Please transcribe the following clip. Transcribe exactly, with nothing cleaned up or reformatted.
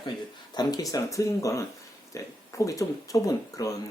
약간 이제 다른 케이스랑 틀린 거는 이제 폭이 좀 좁은 그런.